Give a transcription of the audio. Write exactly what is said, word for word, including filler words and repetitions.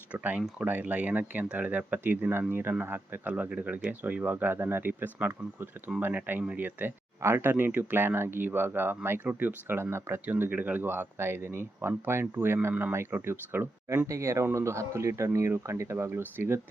Time ಕೂಡ ಇಲ್ಲ. ಏನಕ್ಕೆ ಅಂತ ಹೇಳಿದರೆ ಪ್ರತಿದಿನ ನೀರನ್ನು ಹಾಕಬೇಕಲ್ವ ಗಿಡಗಳಿಗೆ. ಸೊ ಇವಾಗ ಅದನ್ನು ರೀಪ್ಲೇಸ್ ಮಾಡ್ಕೊಂಡು ಕೂತ್ರೆ ತುಂಬಾ ಟೈಮ್ ಹಿಡಿಯುತ್ತೆ. ಆಲ್ಟರ್ನೇಟಿವ್ ಪ್ಲ್ಯಾನ್ ಆಗಿ ಇವಾಗ ಮೈಕ್ರೋ ಟ್ಯೂಬ್ಸ್ಗಳನ್ನು ಪ್ರತಿಯೊಂದು ಗಿಡಗಳಿಗೂ ಹಾಕ್ತಾ ಇದ್ದೀನಿ. One point two M ಎಮ್ನ micro ಟ್ಯೂಬ್ಸ್ಗಳು ಗಂಟೆಗೆ ಅರೌಂಡ್ ಒಂದು ಹತ್ತು ಲೀಟರ್ ನೀರು ಖಂಡಿತವಾಗ್ಲೂ ಸಿಗುತ್ತೆ.